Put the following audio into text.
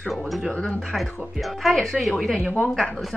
我就觉得真的太特别了。它也是有一点荧光感的，像。